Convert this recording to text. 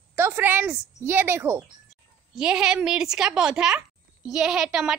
तो फ्रेंड्स ये देखो, ये है मिर्च का पौधा, ये है टमाटर।